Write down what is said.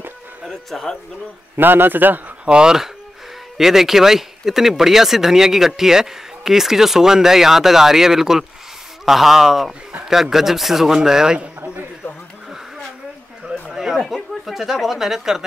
अरे चाह ना ना चाचा। और ये देखिए भाई, इतनी बढ़िया सी धनिया की गट्ठी है कि इसकी जो सुगंध है यहाँ तक आ रही है बिल्कुल। आहा, क्या गजब सी सुगंध है भाई। आपको तो चाचा बहुत मेहनत करते।